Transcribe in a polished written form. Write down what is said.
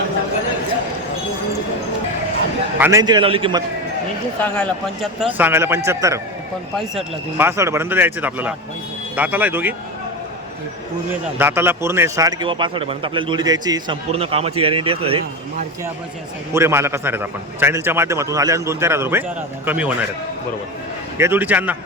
अण्णा, यांची काय लावली किंमत? यांचे सांगायला 75. सांगायला 75. पण 65ला देऊ. 65 पर्यंत द्यायचे आपल्याला. दाताला आहे दोघी? पूर्वे झाले. दाताला पूर्ण आहे. 60 किंवा 65 पर्यंत आपल्याला जोडी द्यायची. संपूर्ण कामाची गॅरंटी असणार आहे. मारक्या बशा सगळी. पुरे मालक असणार आहेत. आपण चॅनलच्या माध्यमातून आले आणि 2-4 हजार रुपये 4,000. कमी होणार आहेत. बरोबर. या जोडीची अण्णा?